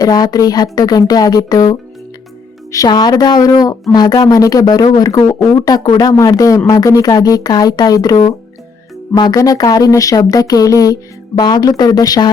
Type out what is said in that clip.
ರಾತ್ರಿ 10 ಗಂಟೆ ಆಗಿತ್ತು. ಶಾರದಾ ಅವರು ಮಗ ಮನೆಗೆ ಬರೋವರೆಗೂ ಊಟ ಕೂಡ ಮಾಡದೆ ಮಗನಿಗಾಗಿ ಕಾಯ್ತಾ ಇದ್ರು. ಮಗನ ಕಾರಿನ ಶಬ್ದ ಕೇಳಿ ಬಾಗ್ಲು ತೆರೆದ.